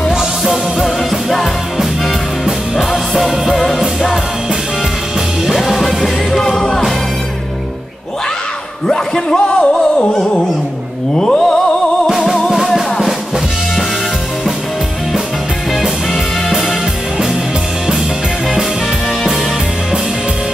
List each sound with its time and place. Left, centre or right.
0.5 s music: centre
2.4 s music: centre
5.5 s music: centre
8.8 s a sound: centre
9.4 s music: left
12.2 s music: centre
15.8 s music: centre